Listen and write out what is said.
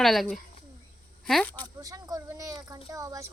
লাগবে। হ্যাঁ, অপারেশন করবে না, এখানটা অবাস।